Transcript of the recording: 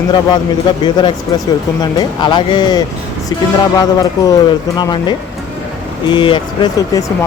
సికింద్రాబాద్ మీదుగా బీదర్ ఎక్స్ప్రెస్ వెళ్తుందండి. అలాగే సికింద్రాబాద్ వరకు వెళ్తున్నామండి. ఈ ఎక్స్ప్రెస్ వచ్చేసి.